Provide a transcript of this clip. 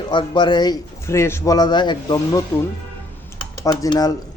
একবারে ফ্রেশ বলা যায়, একদম নতুন অরিজিনাল।